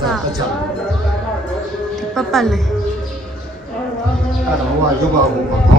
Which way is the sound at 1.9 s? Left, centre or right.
Centre.